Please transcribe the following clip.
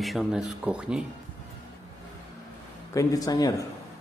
Совмещенная с кухней. Кондиционер.